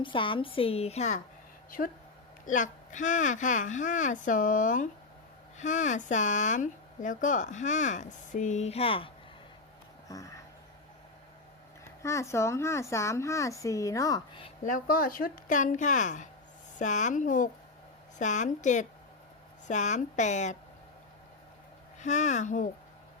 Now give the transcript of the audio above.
3 4 ค่ะ ชุดหลัก 5 ค่ะ 5 2 5 3 แล้วก็ 5 4 ค่ะ 5 2 5 3 5 4 เนาะแล้วก็ชุดกันค่ะ 3 6 3 7 3 8 5 6